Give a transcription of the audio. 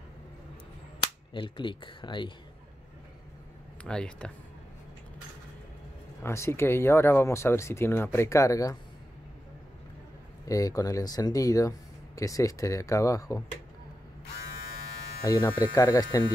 El clic, ahí. Ahí está. Así que, y ahora vamos a ver si tiene una precarga con el encendido, que es este de acá abajo. Hay una precarga, está en